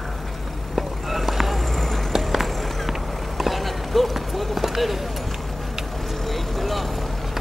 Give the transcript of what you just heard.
Gana 2 juegos a 0.